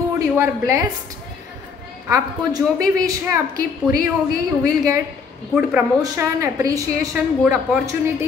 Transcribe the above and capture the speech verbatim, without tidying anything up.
You are blessed. आपको जो भी विश है आपकी पूरी होगी। You will get good promotion, appreciation, good opportunity.